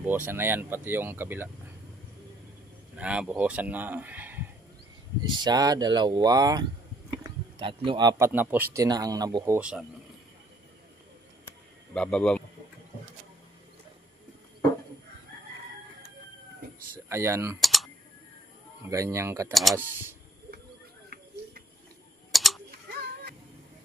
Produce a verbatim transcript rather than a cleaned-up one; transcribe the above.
Buhusan na yan, pati yung kabila. Na, buhusan na. Isa, dalawa, tatlo, apat na poste na ang nabuhusan. Bababa. Ayan. Ganyang kataas.